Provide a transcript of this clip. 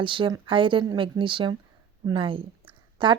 Calcium, iron, magnesium ఉన్నాయి.